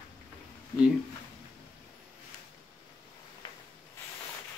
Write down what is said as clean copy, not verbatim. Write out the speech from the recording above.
И.